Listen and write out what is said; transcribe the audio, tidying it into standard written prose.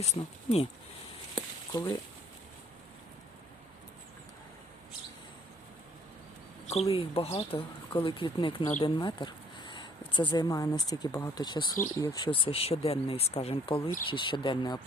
Ні. Коли їх багато, коли квітник на 1 метр, це займає настільки багато часу, і якщо це щоденний, скажімо, полив чи щоденне.